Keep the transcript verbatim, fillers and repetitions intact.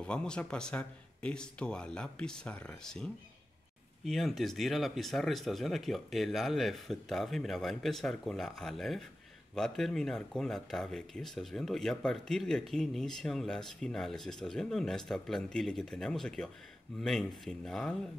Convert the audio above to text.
Vamos a pasar esto a la pizarra, ¿sí? Y antes de ir a la pizarra, estás viendo aquí, ó, el Aleph Tav, mira, va a empezar con la Aleph, va a terminar con la Tav aquí, ¿estás viendo? Y a partir de aquí inician las finales, ¿estás viendo? En esta plantilla que tenemos aquí, ó, Mem final,